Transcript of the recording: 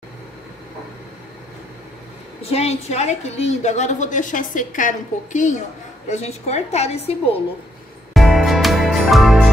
Gente, olha que lindo. Agora eu vou deixar secar um pouquinho pra gente cortar esse bolo.